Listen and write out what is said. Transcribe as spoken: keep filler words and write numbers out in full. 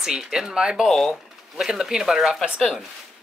In my bowl, licking the peanut butter off my spoon.